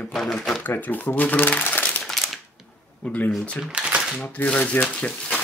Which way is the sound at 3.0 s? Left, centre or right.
Left.